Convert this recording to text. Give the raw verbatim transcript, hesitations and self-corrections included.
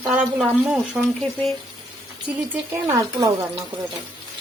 তারা বলো, আম্মু সংক্ষেপে চিলি চিকেন আর পোলাও রান্না করে দাও।